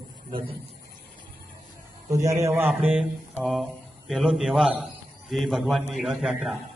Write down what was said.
નથી. તો જ્યારે હવે આપણે પહેલો તહેવાર જે ભગવાનની રથયાત્રા.